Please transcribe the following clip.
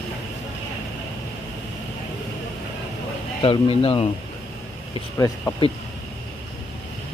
Terminal Express Kapit.